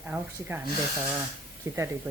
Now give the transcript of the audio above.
9시가 안 돼서 기다리고.